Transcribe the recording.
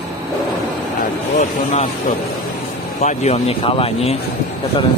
Так, вот у нас тут подъемник Алании, который